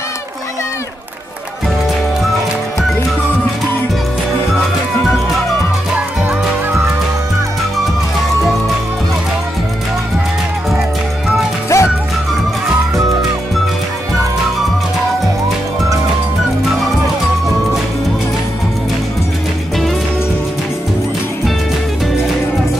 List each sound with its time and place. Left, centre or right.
11.7 s music: left